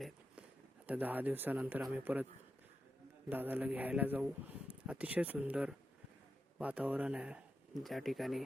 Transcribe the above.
आता 10 दिवसानंतर आम्ही परत दादाला घ्यायला जाऊ. अतिशय सुंदर वातावरण आहे ज्या ठिकाणी.